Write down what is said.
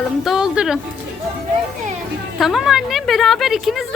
Doldurun. Tamam annem, beraber ikiniz.